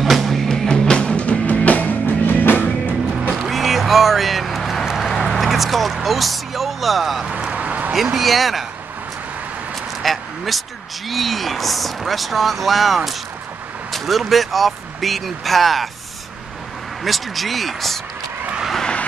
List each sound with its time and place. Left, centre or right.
0.0 s music: centre
0.5 s music: centre; by 2.6 s left
3.3 s music: centre
5.0 s a sound: centre
7.2 s vehicle: right
7.5 s a sound: right
7.9 s speech: centre
10.0 s a sound: centre
11.1 s speech: centre
17.0 s speech: centre